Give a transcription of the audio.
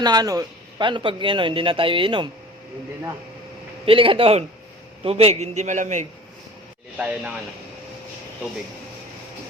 Ng ano, paano pag ano, hindi na tayo inom? Hindi na. Pili ka doon. Tubig, hindi malamig. Pili tayo ng ano, tubig.